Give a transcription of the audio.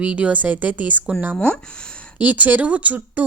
Videos అయితే తీసుకున్నాము. ఈ చెరువు చుట్టూ.